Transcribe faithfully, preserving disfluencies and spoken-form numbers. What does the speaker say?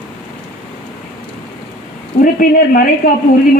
உறுப்பினர் மறைக்காப்பு உறுதிமொழி.